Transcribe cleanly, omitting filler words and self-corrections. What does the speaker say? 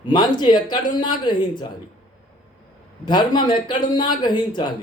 మంచి ఎక్కడున్నా గ్రహించాలి, ధర్మం ఎక్కడున్నా గ్రహించాలి.